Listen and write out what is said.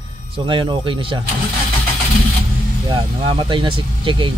So ngayon okay na siya. Yan, namamatay na si check engine.